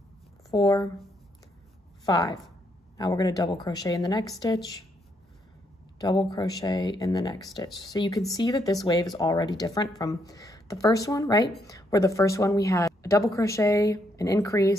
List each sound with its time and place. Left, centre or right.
0.5 s speech: centre
2.0 s speech: centre
5.9 s speech: centre